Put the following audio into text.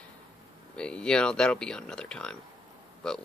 You know, that'll be on another time. But